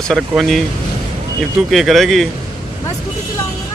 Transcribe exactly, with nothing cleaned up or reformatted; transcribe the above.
सड़क को नहीं। अब तू क्या करेगी? मैं स्कूटी चलाऊंगी।